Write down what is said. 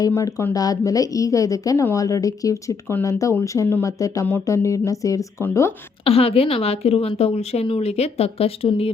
ಮಾಡ್ಕೊಂಡಾದಮೇಲೆ ಈಗ ಇದಕ್ಕೆ ನಾವು ಆಲ್ರೆಡಿ ಕಿವುಚಿಟ್ಕೊಂಡಂಥ ಹುಣ್ಸೆಹಣ್ಣು ಮತ್ತು ಟೊಮೊಟೊ ನೀರನ್ನ ಸೇರಿಸ್ಕೊಂಡು, ಹಾಗೆ ನಾವು ಹಾಕಿರುವಂಥ ಹುಣ್ಸೆಹಣ್ಣು ಹುಳಿಗೆ ತಕ್ಕಷ್ಟು ನೀರು.